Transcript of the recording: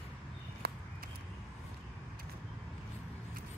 (no speech)